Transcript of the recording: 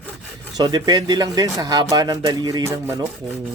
So depende lang din sa haba ng daliri ng manok kung